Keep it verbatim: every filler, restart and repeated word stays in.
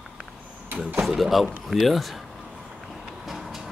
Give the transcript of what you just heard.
Then further out here.